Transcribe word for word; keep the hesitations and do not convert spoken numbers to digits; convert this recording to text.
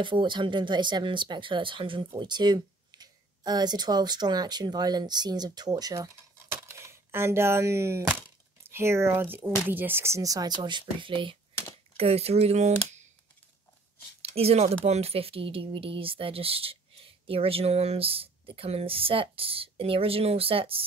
It's one hundred thirty-seven, Spectre, it's one hundred forty-two. Uh, it's a twelve strong action, violent scenes of torture. And um, here are the, all the discs inside, so I'll just briefly go through them all. These are not the Bond fifty D V Ds, they're just the original ones that come in the set, in the original sets.